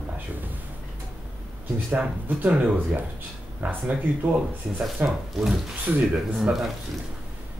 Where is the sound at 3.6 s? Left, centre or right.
Right.